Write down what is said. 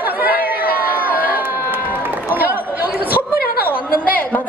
감사합니다. 여기서 선물이 하나 왔는데.